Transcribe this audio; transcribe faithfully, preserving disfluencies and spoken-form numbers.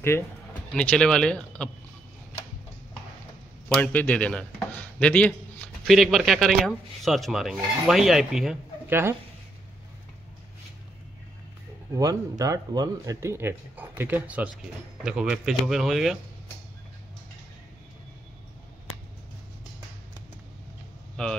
के निचले वाले अब पॉइंट पे दे देना है, दे दिए। फिर एक बार क्या करेंगे, हम सर्च मारेंगे, वही आईपी है, क्या है one dot one eighty eight, ठीक है। सर्च किए, देखो web page open हो गया।